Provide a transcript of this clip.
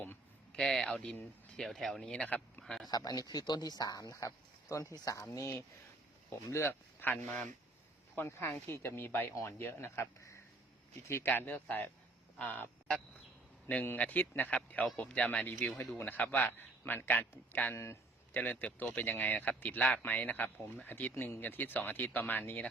ผมแค่เอาดินแถวแถวนี้นะครับครับ อันนี้คือต้นที่3นะครับ ต้นที่3นี่ ผมเลือกพันธุ์มา ค่อนข้างที่จะมีใบอ่อนเยอะนะครับ วิธีการเลือกสาย สัก1อาทิตย์นะครับ เดี๋ยวผมจะมารีวิวให้ดูนะครับ ว่ามันการเจริญเติบโตเป็นยังไงนะครับ ติดรากไหมนะครับ ผมอาทิตย์หนึ่งอาทิตย์2อาทิตย์ประมาณนี้นะ